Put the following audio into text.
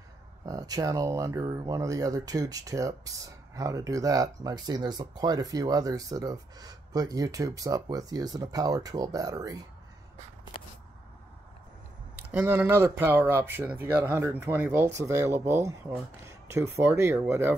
channel under one of the other Tuge tips, how to do that. And I've seen there's quite a few others that have put U-tubes up with using a power tool battery. And then another power option, if you got 120 volts available or 240 or whatever.